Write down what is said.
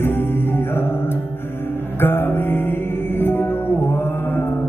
Camino.